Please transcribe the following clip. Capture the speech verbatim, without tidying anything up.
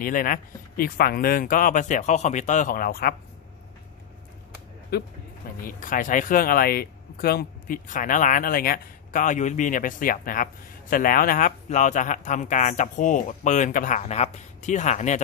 นี้เลยนะ อีกฝั่งหนึ่งก็เอาไปเสียบเข้าคอมพิวเตอร์ของเราครับ อึ๊บแบบนี้ใครใช้เครื่องอะไรเครื่องขายหน้าร้านอะไรเงี้ย ก็เอา ยู เอส บี เนี่ยไปเสียบนะครับ เสร็จแล้วนะครับ เราจะทำการจับคู่ปืนกับฐานนะครับ ที่ฐานเนี่ย